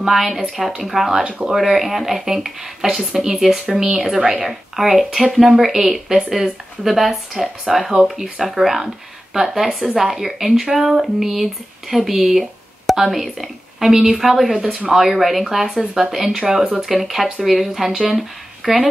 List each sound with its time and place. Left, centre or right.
0.0 s a woman's voice: centre
1.6 s a woman's voice: centre
5.4 s a woman's voice: centre